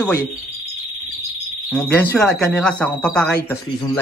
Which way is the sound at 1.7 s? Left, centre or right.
Centre.